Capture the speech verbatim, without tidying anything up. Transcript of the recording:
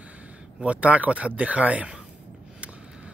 Вот так вот отдыхаем.